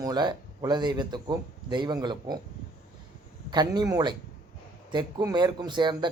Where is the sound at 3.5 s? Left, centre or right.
Centre.